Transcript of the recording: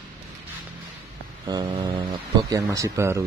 Box yang masih baru.